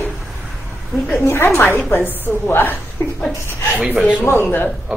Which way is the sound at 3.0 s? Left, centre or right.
Left.